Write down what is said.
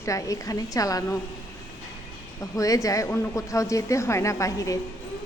এখানে চালানো হয়ে যায়, অন্য কোথাও যেতে হয় না বাহিরে।